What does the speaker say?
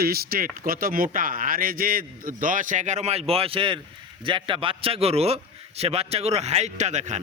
State, কত মোটা। আর এই যে 10-11 মাস বয়সের যে একটা বাচ্চা গরু, সে বাচ্চা গরুর হাইটটা দেখান।